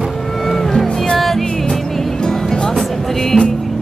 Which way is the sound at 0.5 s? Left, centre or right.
Centre.